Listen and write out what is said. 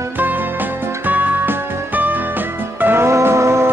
(no speech)